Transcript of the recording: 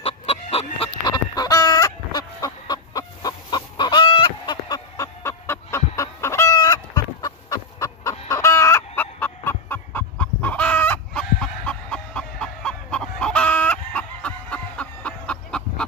(no speech)